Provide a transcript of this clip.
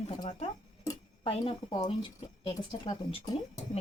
తర్వాత పైన ఒక పావు inch extra cloth ఉంచుకుని.